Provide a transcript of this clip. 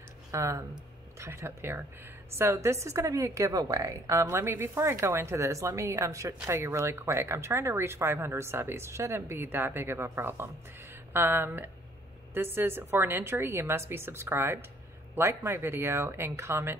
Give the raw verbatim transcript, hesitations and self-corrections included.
Um, tied up here. So this is gonna be a giveaway. Um, let me, before I go into this, let me um, tell you really quick. I'm trying to reach five hundred subbies. Shouldn't be that big of a problem. Um, this is for an entry. You must be subscribed, like my video, and comment.